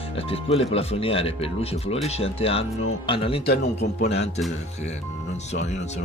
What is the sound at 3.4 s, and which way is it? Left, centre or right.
Speech, left.